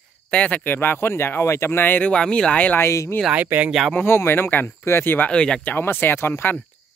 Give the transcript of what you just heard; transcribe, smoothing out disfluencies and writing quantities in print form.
แต่ถ้าเกิดว่าคนอยากเอาไว้จำหน่ายหรือว่ามีหลายไร่มีหลายแปลงอยากเอามาโฮมไว้นำกัน เพื่อที่ว่าอยากจะเอามาแส่ท่อนพันธุ์